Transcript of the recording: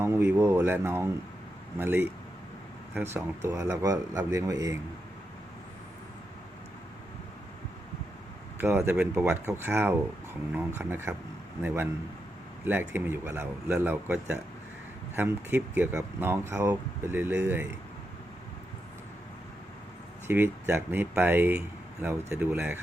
องวีโวและน้อง มะลิ ทั้งสองตัวเราก็รับเลี้ยงไว้เอง ก็จะเป็นประวัติคร่าวๆของน้องเขานะครับ ในวัน แรกที่มาอยู่กับเรา แล้วเราก็จะ ทำคลิปเกี่ยวกับน้องเขาไปเรื่อยๆ ชีวิตจากนี้ไป เราจะดูแล